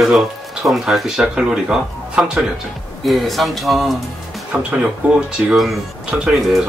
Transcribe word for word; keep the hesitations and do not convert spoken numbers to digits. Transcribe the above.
그래서 처음 다이어트 시작 칼로리가 삼천이었죠. 예, 삼천. 삼천이었고 지금 천천히 내려서.